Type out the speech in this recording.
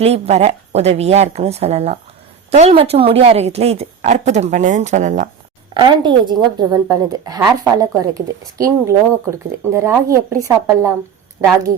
Sleep வர உதவியாக இருக்குன்னு சொல்லலாம். தோல் மற்றும் முடி ஆரோக்கியத்தில் இது அற்புதம் பண்ணுதுன்னு சொல்லலாம். ஆன்டி ஏஜிங்கை ப்ரிவென்ட் பண்ணுது, ஹேர் ஃபாலை குறைக்குது, ஸ்கின் க்ளோவை கொடுக்குது. இந்த ராகி எப்படி சாப்பிடலாம்? ராகி.